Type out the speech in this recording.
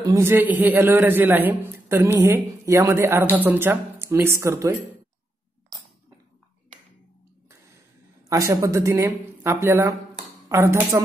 मी जे हे aloe vera gel आहे तर मी हे यामध्ये अर्धा चमचा मिक्स करतोय. अशा पद्धतीने आपल्याला अर्धा चमचा.